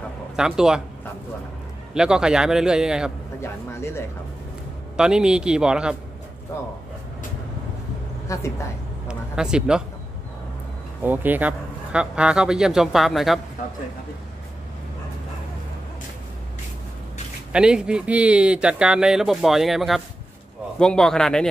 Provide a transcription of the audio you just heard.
ครับผม 3 ตัว 3 ตัวครับ แล้วก็ขยายมาเรื่อยๆยังไงครับ ขยายมาเรื่อยๆครับ ตอนนี้มีกี่บ่อแล้วครับ ก็50ได้ประมาณ 50เนาะโอเคครับ พาเข้าไปเยี่ยมชมฟาร์มหน่อยครับ ครับเชิญครับพี่ อันนี้พี่จัดการในระบบบ่อยังไงบ้างครับ วงบ่อขนาดไหนเนี่ย